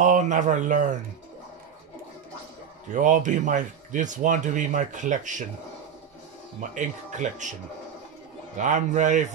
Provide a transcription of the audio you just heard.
All never learn. You all be my, this one to be my collection. My ink collection. I'm ready.